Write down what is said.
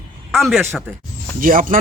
আম্বিয়ার সাথে। জি, আপনার।